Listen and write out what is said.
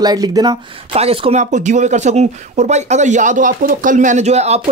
Light लिख देना ताकि इसको मैं आपको गिव अवे कर सकूं। और भाई अगर याद हो आपको तो कल मैंने जो है आपको